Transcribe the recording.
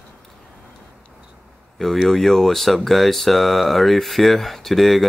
Yo, yo, yo, what's up guys? Ariff here. Today I'm